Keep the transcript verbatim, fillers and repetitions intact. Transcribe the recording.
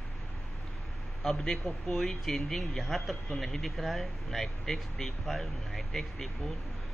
अब देखो कोई चेंजिंग यहाँ तक तो नहीं दिख रहा है। Knight takes D five, knight takes D four.